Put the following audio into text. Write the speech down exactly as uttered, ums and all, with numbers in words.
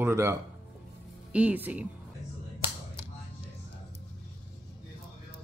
It out. Easy.